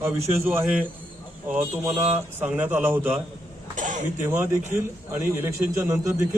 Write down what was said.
हा विषय जो आहे तो मला सांगण्यात आला होता. मी तेव्हा देखील आणि इलेक्शनच्या नंतर देखील.